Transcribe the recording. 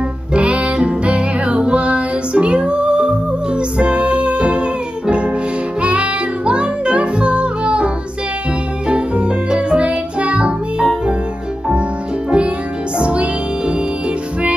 And there was music and wonderful roses, they tell me, in sweet